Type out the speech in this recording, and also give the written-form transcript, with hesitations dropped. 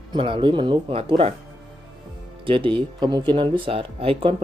melalui menu pengaturan. Jadi, kemungkinan besar ikon.